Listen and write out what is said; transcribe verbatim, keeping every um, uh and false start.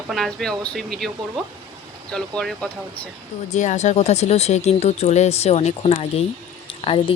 যখন আসবে অবশ্যই ভিডিও করব। চলো, পরে কথা হচ্ছে। তো যে আসার কথা ছিল সে কিন্তু চলে এসছে অনেকক্ষণ আগেই। আর এদিকে।